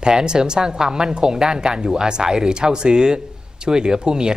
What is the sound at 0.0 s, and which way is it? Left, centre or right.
Speech, centre.